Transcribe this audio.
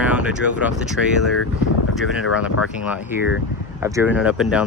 I drove it off the trailer. I've driven it around the parking lot here. I've driven it up and down.